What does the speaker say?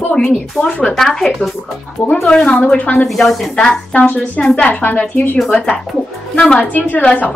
够与你多数的搭配做组合。我工作日呢都会穿的比较简单，像是现在穿的 T 恤和仔裤。那么精致的小。